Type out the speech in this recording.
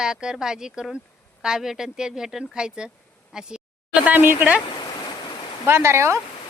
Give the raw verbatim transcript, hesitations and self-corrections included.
कर भाजी करून काय भेटन तेच भेटन खायचं अशी. आम्ही इकडं बांधारे हो.